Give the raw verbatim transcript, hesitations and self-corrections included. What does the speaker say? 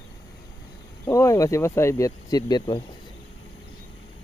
โอ้ยว่าสิว่าใส่เบ็ดสิดเบ็ดวะ